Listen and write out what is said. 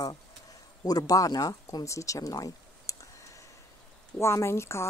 urbană, cum zicem noi. Oameni care